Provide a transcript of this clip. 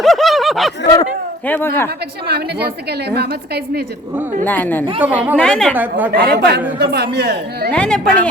हे बघा. मामापेक्षा मामीने जास्त केलंय, मामाच काहीच नाही याच्यात. नाही नाही नाही नाही नाही, अरे पण मामी आहे. नाही नाही, पण.